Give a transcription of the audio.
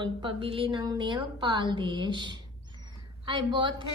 Magpabili ng nail polish. I bought her.